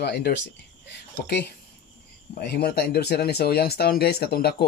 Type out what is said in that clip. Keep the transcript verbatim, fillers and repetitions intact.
Endorse. Okay. Mahimo na ta endorser ni. So Youngstown guys, katong dako.